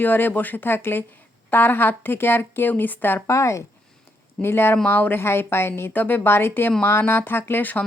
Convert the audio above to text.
শিয়রে বসে থাকলে তার হাত থেকে আর কেউ নিস্তার পায়? নীলার মাও রেহাই পায়নি। তবে বাড়িতে মা না থাকলে।